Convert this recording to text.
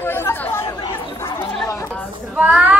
Два.